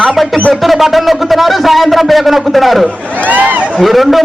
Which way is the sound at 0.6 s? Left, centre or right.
Centre.